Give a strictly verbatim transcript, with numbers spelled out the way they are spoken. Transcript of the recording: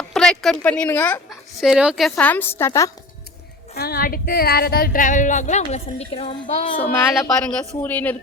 Subscribe பண்ணிடுங்க. சரி, okay ஃபேம்ஸ், tata. நாங்கள் அடுத்து வேறு ஏதாவது ட்ராவல் vlogல உங்களை சந்திக்கிறோம். ஸோ மேலே பாருங்கள், சூரியன்.